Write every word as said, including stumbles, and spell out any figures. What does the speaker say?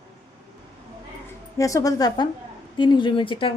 यासोबतच आपण तीन हिरवी मिरची टाक.